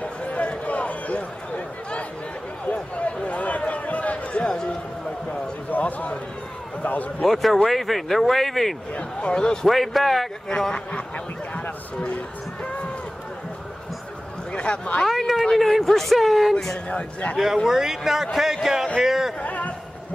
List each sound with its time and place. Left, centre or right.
0.0 s a sound: left
6.8 s speech: left
7.2 s speech: centre
8.9 s speech: centre
9.7 s speech: centre
10.7 s a man's voice: left
14.5 s speech: left
15.0 s speech: centre
16.9 s a man's voice: left
17.6 s speech: centre
19.4 s a sound: left